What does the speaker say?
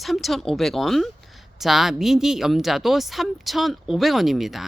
3,500원. 자, 미니 염자도 3,500원입니다.